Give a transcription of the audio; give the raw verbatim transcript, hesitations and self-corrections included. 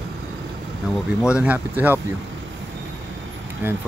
And we'll be more than happy to help you. And for